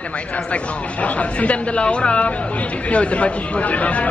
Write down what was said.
Suntem aici, stai că nu. Așa. Suntem de la ora... Ia uite, face și voi.